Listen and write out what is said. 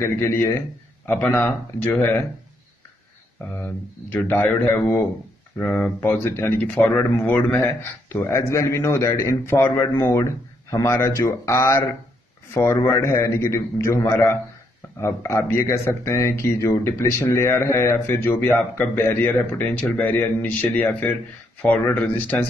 के लिए अपना जो है जो डायोड है वो पॉजिटिव यानी कि फॉरवर्ड मोड में है। तो as well we know that in forward mode हमारा जो आर फॉरवर्ड है, यानी कि जो हमारा आप ये कह सकते हैं कि जो डिप्लेशन लेयर है या फिर जो भी आपका बैरियर है, potential barrier initially या फिर फॉरवर्ड रेजिस्टेंस।